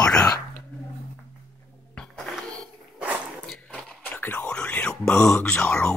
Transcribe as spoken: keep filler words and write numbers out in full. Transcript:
Look at all the little bugs all over.